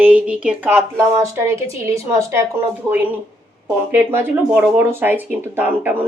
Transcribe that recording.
এইদিকে কাতলা মাছটা রেখেছি, ইলিশ মাছটা এখনো ধুইনি। পমফ্রেট মাছগুলো বড় বড় সাইজ, কিন্তু দামটা মনে